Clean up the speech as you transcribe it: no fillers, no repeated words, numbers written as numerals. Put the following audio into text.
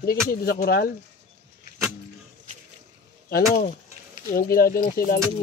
Hindi kasi doon sa kural. Ano, yung ginagano sa ilalim.